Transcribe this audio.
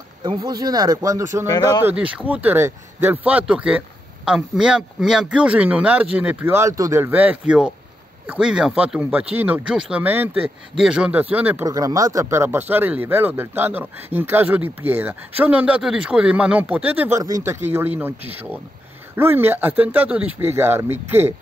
Un funzionario, quando sono andato a discutere del fatto che mi han chiuso in un argine più alto del vecchio, quindi hanno fatto un bacino giustamente di esondazione programmata per abbassare il livello del Tanaro in caso di piena. Sono andato a discutere, ma non potete far finta che io lì non ci sono. Lui mi ha tentato di spiegarmi che